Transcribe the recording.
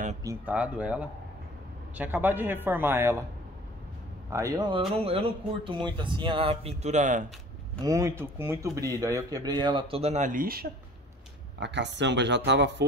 Pintado ela. Tinha acabado de reformar ela. Aí eu não curto muito assim a pintura com muito brilho. Aí eu quebrei ela toda na lixa. A caçamba já tava